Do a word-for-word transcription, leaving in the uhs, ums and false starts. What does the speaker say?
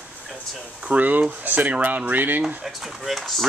Crew sitting around reading. Extra bricks.